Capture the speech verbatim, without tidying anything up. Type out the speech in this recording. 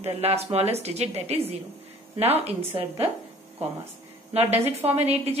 The last smallest digit, that is zero. Now insert the commas. Now does it form an eight digit?